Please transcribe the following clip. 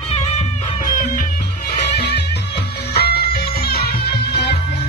(no speech)